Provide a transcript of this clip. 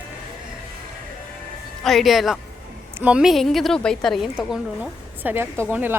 Idea ಇಲ್ಲ. Mummy ಹೆಂಗಿದ್ರು ಬೈತಾರೆ, ಏನು ತೊಗೊಂಡ್ರು ಸರಿಯಾಗಿ ತೊಗೊಂಡಿಲ್ಲ.